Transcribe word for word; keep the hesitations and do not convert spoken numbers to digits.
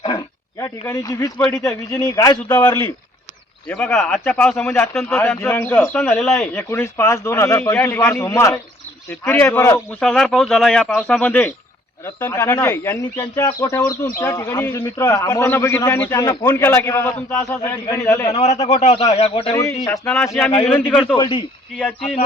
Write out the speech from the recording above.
या ठिकाणी जी वीज पडली त्या विजेने गाय सुद्धा वारली. हे बघा, आजच्या पावसामध्ये अत्यंत त्यांचं आज दिनांक खूप नुकसान झालेलं आहे. एकोणीस पाच दोन हजार आणि या पंचवीस वार ठिकाणी सोमवार. शेतकरी आहे, परत मुसळधार पाऊस झाला. या पावसामध्ये रतन कानडजे यांनी त्यांच्या कोठ्यावरतून त्या ठिकाणी आमचे मित्र अमोल पडताना बघितले आणि त्यांना फोन केला की बाबा, तुमचा असा असा या ठिकाणी झालं. जनावराचा गोठा होता, या गोठ्यावरती शासनाला अशी आम्ही विनंती करतो की याची.